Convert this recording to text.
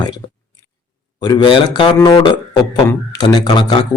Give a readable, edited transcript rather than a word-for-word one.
ഒരു വേലക്കാരനോട് ഒപ്പം തന്നെ കണക്കാക്കുക.